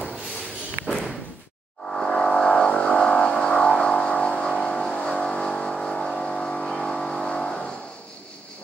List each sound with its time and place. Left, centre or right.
0.8 s slam: centre
1.9 s vehicle: centre